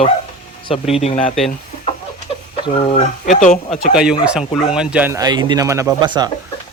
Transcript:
Sa breeding natin. So ito at saka yung isang kulungan dyan ay hindi naman nababasa.